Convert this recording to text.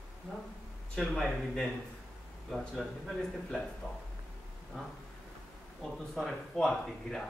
Da? Cel mai evident la același nivel este flat top. Da? O tunsoare foarte grea.